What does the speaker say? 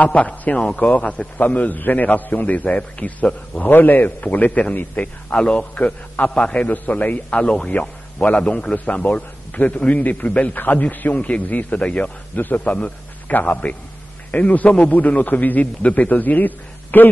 Appartient encore à cette fameuse génération des êtres qui se relève pour l'éternité alors que apparaît le soleil à l'Orient. Voilà donc le symbole, peut-être l'une des plus belles traductions qui existent d'ailleurs, de ce fameux scarabée. Et nous sommes au bout de notre visite de Pétosiris.